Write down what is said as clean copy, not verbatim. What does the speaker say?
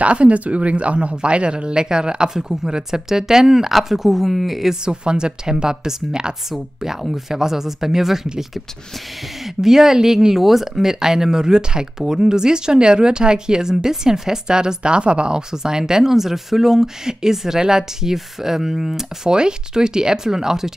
Da findest du übrigens auch noch weitere leckere Apfelkuchenrezepte, denn Apfelkuchen ist so von September bis März so ja ungefähr was, was es bei mir wöchentlich gibt. Wir legen los mit einem Rührteigboden. Du siehst schon, der Rührteig hier ist ein bisschen fester, das darf aber auch so sein, denn unsere Füllung ist relativ feucht durch die Äpfel und auch durch die